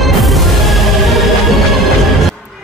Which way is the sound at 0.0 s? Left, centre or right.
Centre.